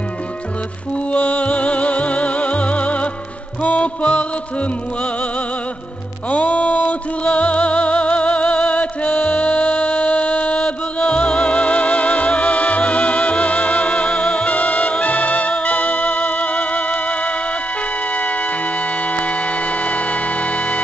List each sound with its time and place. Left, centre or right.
1.1 s music: left
6.3 s music: left